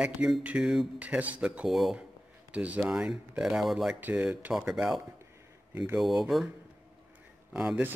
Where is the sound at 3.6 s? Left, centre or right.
Centre.